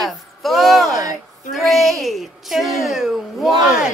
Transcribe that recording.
4, 3, 2, 1.